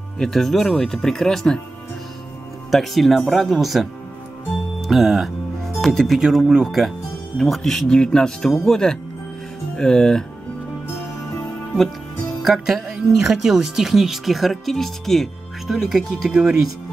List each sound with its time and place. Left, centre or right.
0.2 s speech: centre
2.7 s speech: centre
4.8 s speech: centre
7.3 s speech: centre
12.4 s speech: centre
15.6 s speech: centre
16.3 s speech: centre